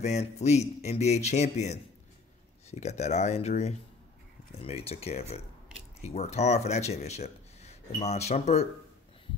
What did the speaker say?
VanVleet, NBA champion. He got that eye injury. And maybe took care of it. He worked hard for that championship. Iman Shumpert.